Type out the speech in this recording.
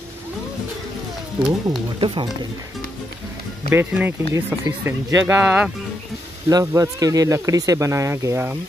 ओह, water fountain, बैठने के लिए सफिशिएंट जगह, लव बर्ड्स के लिए लकड़ी से बनाया गया।